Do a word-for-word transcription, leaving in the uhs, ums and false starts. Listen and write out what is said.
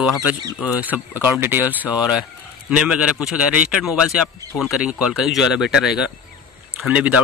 वहाँ पर सब अकाउंट डिटेल्स और नेम वगैरह पूछा गया। रजिस्टर्ड मोबाइल से आप फ़ोन करेंगे, कॉल करेंगे, ज़्यादा बेटर रहेगा। हमने विदाउट।